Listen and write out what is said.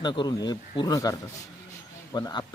करून हे पूर्ण करतात, पण आता.